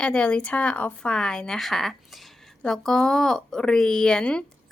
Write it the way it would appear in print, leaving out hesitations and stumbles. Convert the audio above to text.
Adelita of Fire นะคะ แล้วก็เหรียญ